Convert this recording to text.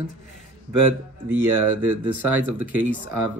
But the sides of the case have